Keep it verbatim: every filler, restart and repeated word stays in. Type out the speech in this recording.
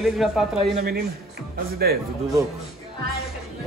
Ele já tá atraindo a menina. As ideias, tudo louco.